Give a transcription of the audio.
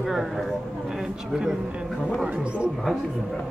And chicken and fries.